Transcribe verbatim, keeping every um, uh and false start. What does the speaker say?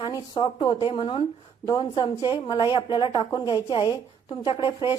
आणि सॉफ्ट होते, म्हणून दोन चमचे मलाई आपल्याला टाकून घ्यायची आहे. तुमच्याकडे फ्रेश.